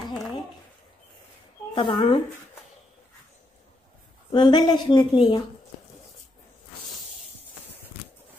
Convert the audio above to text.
هيك طبعا، ونبلش نتنيها.